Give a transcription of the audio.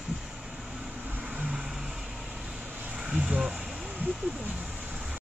Ijo.